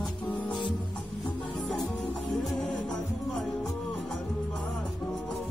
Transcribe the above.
(no speech)